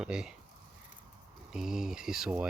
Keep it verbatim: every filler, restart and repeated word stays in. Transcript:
เอ้ย นี่สวย